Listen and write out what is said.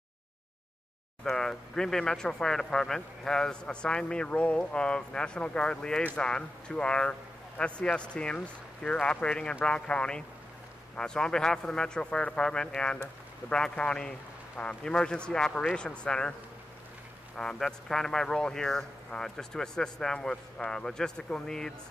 The Green Bay Metro Fire Department has assigned me role of National Guard liaison to our SES teams here operating in Brown County. So on behalf of the Metro Fire Department and the Brown County Emergency Operations Center, that's kind of my role here, just to assist them with logistical needs.